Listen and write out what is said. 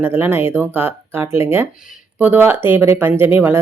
பண்ணதெல்லாம் நான் எதுவும் காட்டலைங்க. பொதுவாக தேய்பிறை பஞ்சமி.